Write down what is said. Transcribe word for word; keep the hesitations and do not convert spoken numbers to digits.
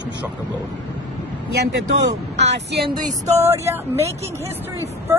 From soccer world. Y ante todo, haciendo historia, making history.